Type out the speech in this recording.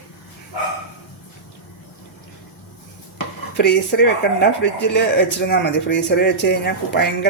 ഫ്രീസറിൽ വെക്കണ്ട, ഫ്രിഡ്ജിൽ വെച്ചിരുന്നാൽ മതി. ഫ്രീസറിൽ വെച്ച് കഴിഞ്ഞാൽ ഭയങ്കര.